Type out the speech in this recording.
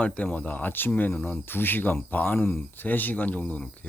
할 때마다 아침에는 한 2시간 반은 3시간 정도는.